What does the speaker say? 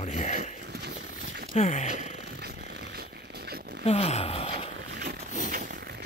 Here. All right. Oh.